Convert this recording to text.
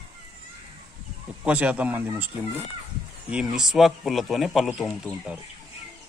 ఎక్కువ శాతం మంది ముస్లింలు ఈ మిస్వాక్ పుల్లతోనే పళ్ళు తోముతూ ఉంటారు.